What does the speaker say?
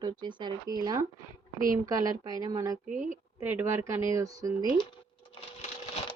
వచ్చేసరికి ఇలా cream colour పైన మనకి థ్రెడ్ వర్క్ అనేది వస్తుంది.